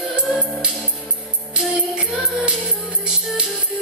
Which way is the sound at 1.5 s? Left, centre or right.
Right.